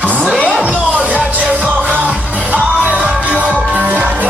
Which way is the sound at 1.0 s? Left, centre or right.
Right.